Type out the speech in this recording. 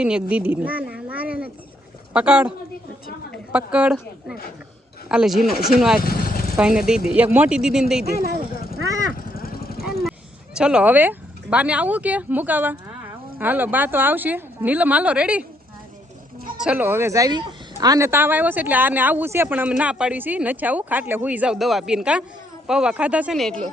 એક દીદીની. ના ના, મારે નથી. પકડ પકડ. આલે ઝીનો ઝીનો, આ ભાઈને દઈ દે, એક મોટી દીદીને દઈ દે. ચલો હવે બાને આવું કે મુકાવા? હાલો, બા તો આવશે. નીલમ, હાલો, રેડી? ચલો હવે જાવી. આને તાવ આવ્યો છે એટલે આને આવવું છે, પણ અમે ના પાડવી છે, નથી આવું. ખાટલે હુઈ જાવ દવા પીને. કા પૌવા ખાધા છે ને એટલે.